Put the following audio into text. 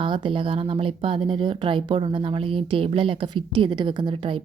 ആകത്തില്ല. കാരണം നമ്മളിപ്പോൾ അതിനൊരു ട്രൈപ്പോഡുണ്ട്. നമ്മൾ ഈ ടേബിളിലൊക്കെ ഫിറ്റ് ചെയ്തിട്ട് വെക്കുന്നൊരു.